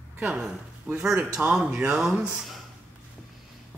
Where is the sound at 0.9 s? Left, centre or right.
Centre.